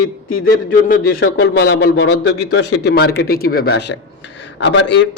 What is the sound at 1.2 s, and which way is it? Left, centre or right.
A man's voice, left.